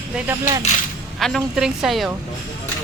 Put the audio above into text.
Day Dablan, anong drink sa'yo?